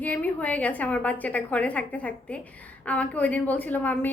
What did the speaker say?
একঘেয়েমি হয়ে গেছে আমার বাচ্চাটা ঘরে থাকতে থাকতে। আমাকে ওই দিন বলছিল, মাম্মি।